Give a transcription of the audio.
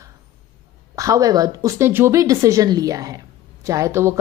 however, उसने जो भी डिसीजन लिया है, चाहे तो वो